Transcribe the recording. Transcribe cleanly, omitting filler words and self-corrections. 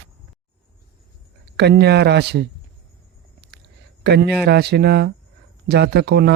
કન્યા રાશિ. કન્યા રાશિના જાતકોના.